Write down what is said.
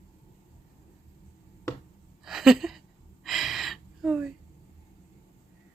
Ой.